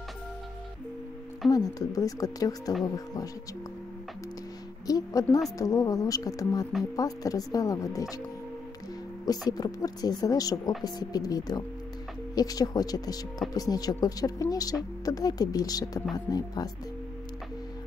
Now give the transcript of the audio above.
У мене тут близько 3 столових ложечок. І 1 столова ложка томатної пасти розвела водичкою. Усі пропорції залишу в описі під відео. Якщо хочете, щоб капуснячок був червоніший, то дайте більше томатної пасти.